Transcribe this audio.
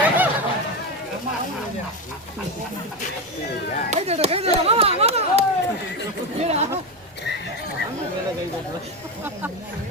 கை தட்டு, கை தட்டு, மாமா, மாமா.